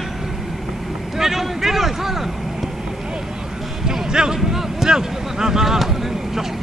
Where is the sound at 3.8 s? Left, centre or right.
Centre.